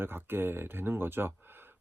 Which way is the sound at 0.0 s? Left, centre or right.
Right.